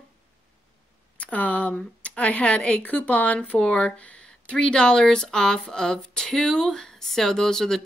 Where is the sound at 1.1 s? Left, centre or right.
Left.